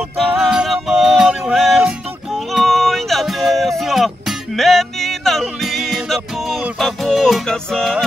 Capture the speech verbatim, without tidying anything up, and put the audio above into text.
Amor, e o resto cuida Deus. Assim, ó. Menina linda, por favor, casar.